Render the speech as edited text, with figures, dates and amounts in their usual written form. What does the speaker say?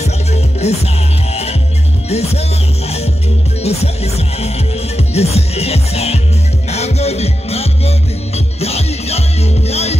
Esa. Esa. Esa. Esa. Esa. Esa. Nagode, nagode. Yayi, yayi, yayi.